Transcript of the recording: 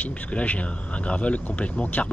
Puisque là j'ai un gravel complètement carbone.